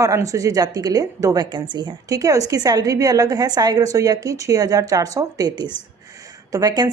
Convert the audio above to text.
और अनुसूचित जाति के लिए 2 वैकेंसी है। ठीक है, उसकी सैलरी भी अलग है, सहायक रसोइया की 6,433। तो वैकेंसी।